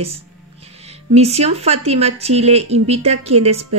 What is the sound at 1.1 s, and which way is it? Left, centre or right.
Speech, centre.